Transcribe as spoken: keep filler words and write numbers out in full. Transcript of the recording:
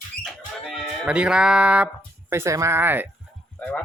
สวัสดีครับ ไปใส่มาไอ้าย ไปวัด